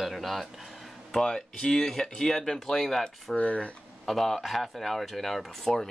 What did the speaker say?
That or not. But he had been playing that for about half an hour to an hour before me.